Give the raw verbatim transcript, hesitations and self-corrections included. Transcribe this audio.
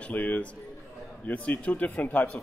Actually is you see two different types of.